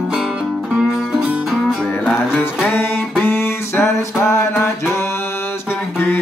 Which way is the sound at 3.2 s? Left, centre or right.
Left.